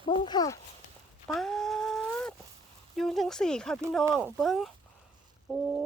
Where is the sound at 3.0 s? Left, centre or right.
Centre.